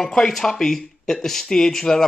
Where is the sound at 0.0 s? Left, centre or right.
Centre.